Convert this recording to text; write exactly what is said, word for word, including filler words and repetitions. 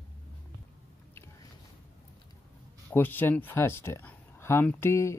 Question first, Humpty.